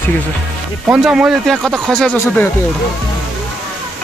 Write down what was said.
ठिकै छ। पन्जा मैले त्यहाँ कता खसे जस्तो देखेको थिएँ एउटा।